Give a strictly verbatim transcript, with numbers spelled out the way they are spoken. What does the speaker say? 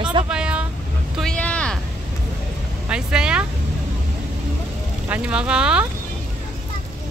먹어봐요. 도희야, 맛있어요? 많이 먹어.